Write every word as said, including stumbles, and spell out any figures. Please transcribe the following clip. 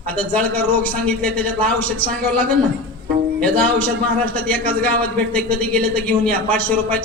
आता जळका रोग सांगितले, त्याच्यातलं औषध सांगावं लागेल ना. याचं औषध महाराष्ट्रात एकाच गावात भेटते, कधी गेले तर घेऊन या. पाचशे रुपयाच्या.